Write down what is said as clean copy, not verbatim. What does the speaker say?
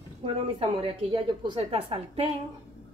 Bueno, mis amores, aquí ya yo puse esta sartén.